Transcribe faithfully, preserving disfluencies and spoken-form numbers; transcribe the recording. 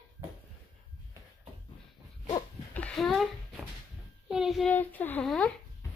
Och här. Det ser ut så här.